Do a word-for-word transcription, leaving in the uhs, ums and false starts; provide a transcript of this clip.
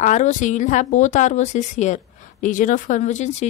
R O C, you will have both R O Cs here. Region of convergence,